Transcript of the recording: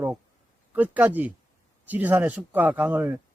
끝까지 지리산의 숲과 강을